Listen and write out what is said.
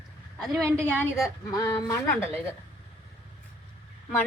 അതിനുവേണ്ടി ഞാനിത് മണ്ണുണ്ടല്ലോ, ഇത്.